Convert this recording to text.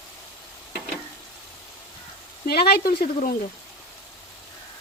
மிளகாய் தூள் சேர்த்துக்கிறோங்க.